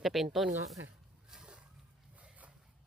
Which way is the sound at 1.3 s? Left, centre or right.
Centre.